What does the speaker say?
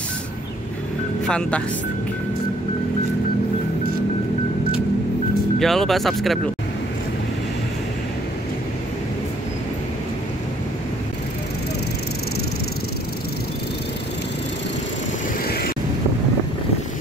Fantastic. Jangan lupa subscribe dulu.